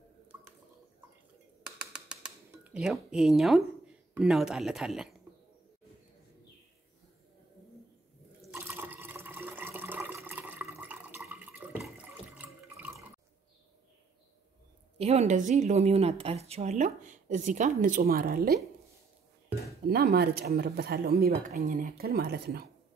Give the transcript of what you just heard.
ይኸው ይሄኛውን እናወጣለታለን። ይኸው እንደዚህ ሎሚውን አጣርቼዋለሁ። እዚህ ጋር ንጹህ ማር አለኝ እና ማር እጨምርበታለሁ የሚበቃኝን ያክል ማለት ነው።